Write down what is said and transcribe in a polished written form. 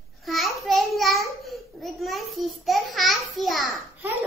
Hi friends, I'm with my sister Hasia. Hello.